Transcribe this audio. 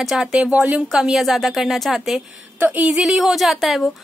चाहते, वॉल्यूम कम या ज़्यादा करना चाहते, तो इजीली हो जाता है वो।